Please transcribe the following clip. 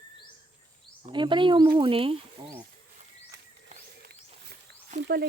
Ayun pala yung humuhuni. Oo. Yung pala.